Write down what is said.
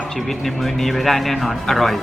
ชีวิตในมื้อนี้ไปได้แน่นอนอร่อย